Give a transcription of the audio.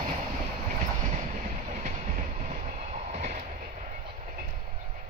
(no speech)